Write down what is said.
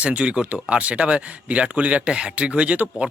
Century করতো, আর সেটা বিরাট কোহলির একটা হ্যাট্রিক হয়ে যেত।